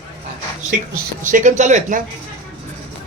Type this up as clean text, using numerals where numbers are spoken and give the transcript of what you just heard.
Second चालू आहेत ना?